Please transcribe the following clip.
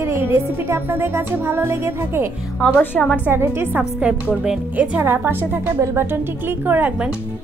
এই রেসিপিটা আপনাদের কাছে ভালো লেগে থাকে অবশ্যই আমার চ্যানেলটি সাবস্ক্রাইব করবেন। এছাড়া পাশে থাকা বেল বাটনটি ক্লিক করে রাখবেন।